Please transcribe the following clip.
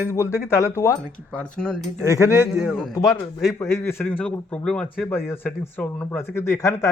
বলতে কি, তাহলে তোমার তাহলে কি পার্সোনাল ডিটেলস এখানে তোমার এই সেটিংসে কোনো প্রবলেম আছে বা ইয়ে সেটিংসটা অন্য আছে, কিন্তু এখানে।